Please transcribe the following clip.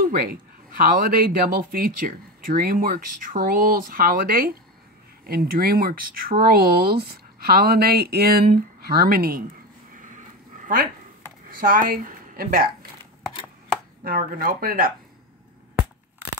Blu-ray Holiday Double Feature, DreamWorks Trolls Holiday and DreamWorks Trolls Holiday in Harmony. Front, side, and back. Now we're going to open it up.